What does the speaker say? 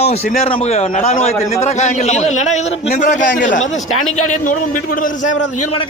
Senior ನಮಗೆ ನಡಾನು ಐತಿ, ನಿಂದ್ರಕ್ ಆಗಂಗಿಲ್ಲ ನಮಗೆ. ಇಲ್ಲ, ನಡ ಇದ್ರ ನಿಂದ್ರಕ್ ಆಗಂಗಿಲ್ಲ. ಮೊದಲು ಸ್ಟ್ಯಾಂಡಿಂಗ್ ಗಾಡಿ ಐತಿ ನೋಡ್ಕೊಂಡು ಬಿಟ್ಟು ಬಿಡ್ಬೇಕ್ರಿ ಸಾಹೇಬ್ರ. ಅದು ಏನ್ ಮಾಡಕ್.